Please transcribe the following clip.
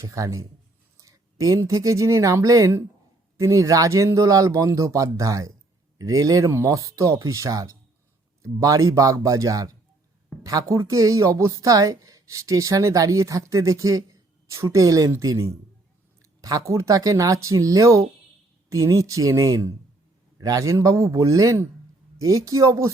সেখানে। ট্রেন থেকে যিনি নামলেন তিনি রাজেন্দ্রলাল বন্দ্যোপাধ্যায়, রেলের মস্ত অফিসার, বাড়ি বাগবাজার। ঠাকুরকে এই অবস্থায় স্টেশনে দাঁড়িয়ে থাকতে দেখে ছুটে এলেন তিনি। ঠাকুর তাকে না চিনলেও তিনি চেনেন। রাজেনবাবু বললেন, এ কি অবস্থা?